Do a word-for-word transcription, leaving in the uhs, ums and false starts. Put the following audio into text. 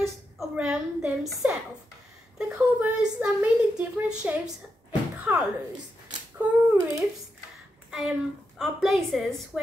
Around themselves. The corals are many different shapes and colors. Coral reefs are places where